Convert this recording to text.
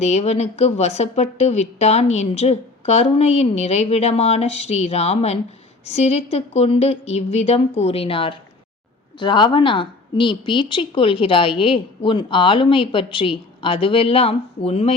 தேவனுக்கு வசப்பட்டு விட்டான் என்று கருணையின் நிறைவிடமான ஸ்ரீராமன் சிரித்து கொண்டு இவ்விதம் கூறினார். ராவணா, நீ பீற்றிக் கொள்கிறாயே உன் ஆளுமை பற்றி, அதுவெல்லாம் உண்மை.